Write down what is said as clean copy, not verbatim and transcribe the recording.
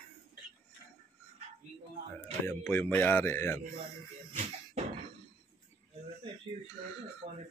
Ayan po yung may-ari. Ayan.